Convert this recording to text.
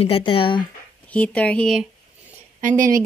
We got a heater here. And then we